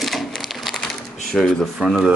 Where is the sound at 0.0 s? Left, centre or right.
Centre.